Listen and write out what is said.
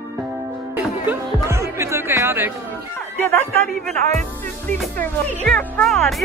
It's so chaotic. Yeah, that's not even our leaving ceremony. You're a fraud.